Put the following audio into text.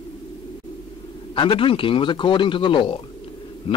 And the drinking was according to the law.